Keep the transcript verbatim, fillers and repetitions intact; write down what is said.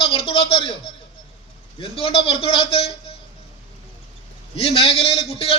പുറത്തുവിടാത്ത അറിയോ? എന്തുകൊണ്ടാ പുറത്തുവിടാത്ത? ഈ മേഖലയിലെ കുട്ടികൾ.